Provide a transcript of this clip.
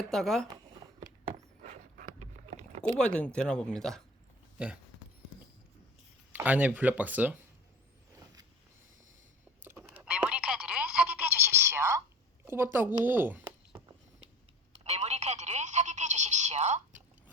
뺐다가 꼽아야 되나 봅니다. 예. 안에 블랙박스. 메모리 카드를 삽입해 주십시오. 꼽았다고. 메모리 카드를 삽입해 주십시오.